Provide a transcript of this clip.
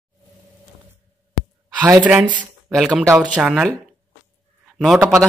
Hi friends, welcome to our channel. 116.